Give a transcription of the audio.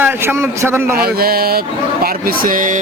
সামান্য সাধারণ দাম হবে? পার পিসে।